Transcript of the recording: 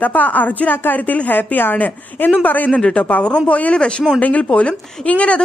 അപ്പൊ അർജുൻ അക്കാര്യത്തിൽ ഹാപ്പിയാണ് എന്നും പറയുന്നുണ്ട് കേട്ടോ. പവർ റൂം പോയാൽ വിഷമം ഉണ്ടെങ്കിൽ പോലും ഇങ്ങനെ അത്